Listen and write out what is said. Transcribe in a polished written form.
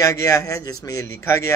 गया है, जिसमें ये लिखा गया।